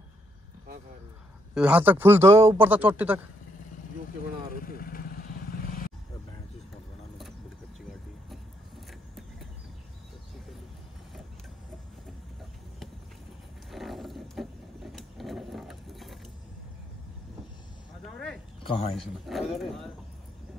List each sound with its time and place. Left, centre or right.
1.5 s a man's voice: centre
4.6 s vehicle: left
13.7 s mechanisms: centre
18.0 s a sound: centre
18.6 s a sound: centre
18.9 s a man's voice: centre